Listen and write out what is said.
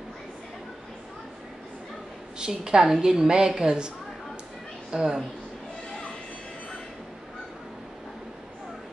She kind of getting mad because